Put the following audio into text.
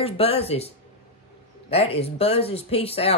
Here's Buzz's. That is Buzz's pea salad.